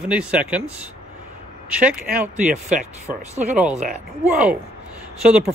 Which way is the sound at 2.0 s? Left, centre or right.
Right.